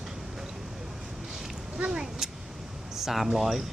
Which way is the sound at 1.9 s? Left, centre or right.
Centre.